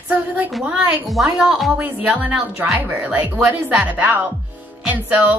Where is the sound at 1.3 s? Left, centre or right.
Centre.